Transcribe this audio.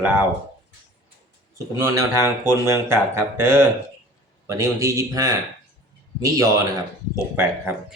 ลาว สุขคำนวณแนวทางคนเมืองตากครับเด้อ วันนี้วันที่ 25 มิยอนะครับ68ครับ